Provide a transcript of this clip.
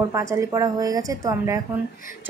ওর পাঁচালি পড়া হয়ে গেছে, তো আমরা এখন।